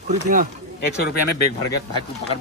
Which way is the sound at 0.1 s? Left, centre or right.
Right.